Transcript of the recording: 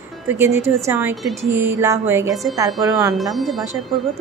তো গেঞ্জিটা হচ্ছে আমার একটু ঢিলা হয়ে গেছে, তারপরেও আনলাম যে বাসায় পরবো।